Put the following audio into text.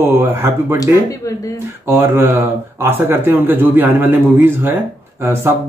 Happy birthday. और आशा करते हैं उनका जो भी आने वाले मूवीज है सब।